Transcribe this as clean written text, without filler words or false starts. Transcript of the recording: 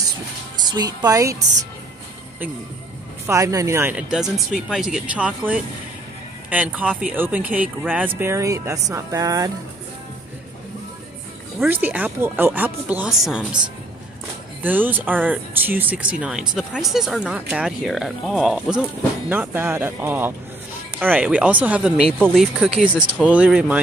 Sweet Bites, like $5.99. A dozen Sweet Bites. You get chocolate and coffee open cake, raspberry. That's not bad. Where's the apple? Oh, apple blossoms. Those are $2.69. So the prices are not bad here at all. Wasn't not bad at all. All right, we also have the maple leaf cookies. This totally reminds